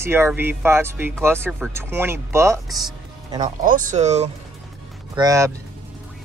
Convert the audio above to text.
CRV 5-speed cluster for 20 bucks. And I also grabbed